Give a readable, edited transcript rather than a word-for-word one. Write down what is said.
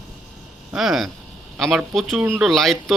হ্যাঁ, আমার প্রচণ্ড লাইট তো।